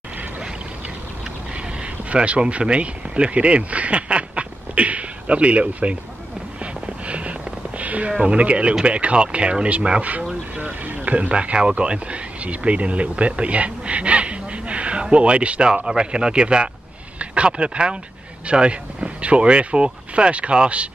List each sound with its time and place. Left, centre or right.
2.0 s speech: right
6.6 s a sound: right
8.1 s speech: centre